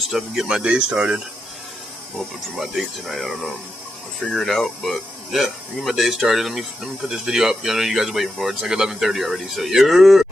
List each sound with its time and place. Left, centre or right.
0.1 s speech: centre
2.5 s speech: centre
5.3 s speech: centre